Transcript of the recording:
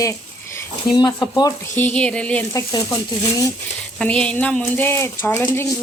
ನಿಮ್ಮ ಸಪೋರ್ಟ್ ಹೀಗೆ ಇರಲಿ ಅಂತ ಕೇಳ್ಕೊತಿದ್ದೀನಿ. ನನಗೆ ಇನ್ನು ಮುಂದೆ ಚಾಲೆಂಜಿಂಗ್.